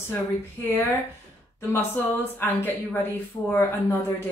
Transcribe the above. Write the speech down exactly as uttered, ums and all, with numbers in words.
To repair the muscles and get you ready for another day.